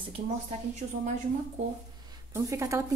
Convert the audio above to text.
Isso aqui mostrar que a gente usou mais de uma cor. Pra não ficar aquela